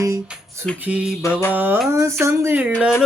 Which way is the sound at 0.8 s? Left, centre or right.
Centre.